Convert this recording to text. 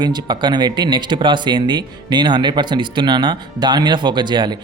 గురించి పక్కన పెట్టి నెక్స్ట్ ప్రాసెస్ ఏంది, నేను 100% ఇస్తున్నానా, దాని మీద ఫోకస్ చేయాలి.